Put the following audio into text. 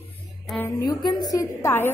And you can see the tire.